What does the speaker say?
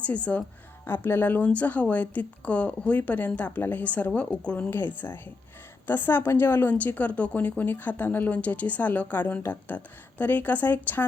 आपल्याला लोणचं हवं आहे तितकं होईपर्यंत आपल्याला हे सर्व उकळून घ्यायचं आहे. तसं आपण जेव्हा लोणची करतो, कोणी कोणी खाताना लोणच्याची सालं काढून टाकतात, तर एक असा एक छान.